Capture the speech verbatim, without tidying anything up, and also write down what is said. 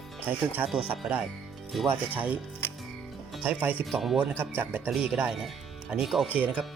ใช้เครื่องชาร์จโทรศัพท์ก็ได้ หรือว่าจะใช้ ใช้ไฟ สิบสอง โวลต์นะครับจากแบตเตอรี่ก็ได้นะ อันนี้ก็โอเคนะครับ